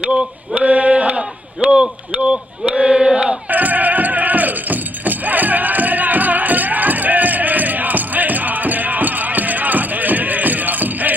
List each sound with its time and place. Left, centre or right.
0.6 s male singing: right
2.7 s a sound: right
3.4 s music: right